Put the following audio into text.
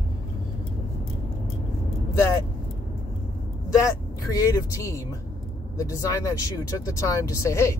That creative team that designed that shoe took the time to say, hey,